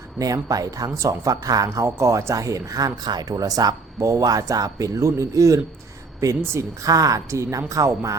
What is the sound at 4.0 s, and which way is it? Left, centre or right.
A man's voice, right.